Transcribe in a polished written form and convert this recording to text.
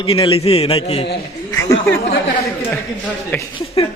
কিনে লিছি নাকি?